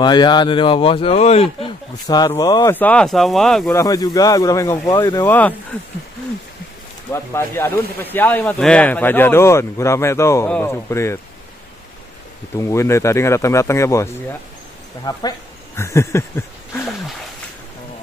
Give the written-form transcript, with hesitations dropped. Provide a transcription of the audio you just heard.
Lumayan ini mah bos, oi besar bos, ah sama gurame juga, gurame ngompol ini mah. Buat Pak Haji Adun spesial ya mah tuh. Nih Pak Haji Adun, gurame tuh, Bos Suprit. Ditungguin dari tadi nggak datang-datang ya bos. Iya. PHP.